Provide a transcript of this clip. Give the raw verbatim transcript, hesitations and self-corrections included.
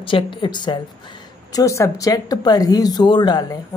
Subject itself, जो subject पर ही जोर डालें।